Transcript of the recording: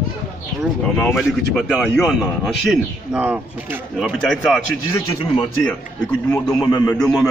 On m'a dit que tu partais en Yon, en Chine. Non, c'est faux. Non, putain, tu disais que tu me mentir. Écoute, donne-moi même.